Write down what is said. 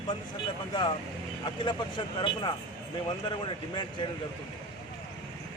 బంద్ సందర్భంగా అఖిలపక్షం తరఫున మేమందరం కూడా డిమాండ్ చేయడం జరుగుతుంది.